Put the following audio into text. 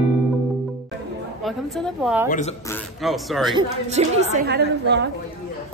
Welcome to the vlog. What is it? Oh, sorry. Jimmy, say hi to the vlog.